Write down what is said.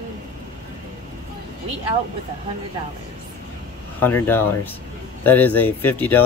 We out with $100. $100. That is a $50.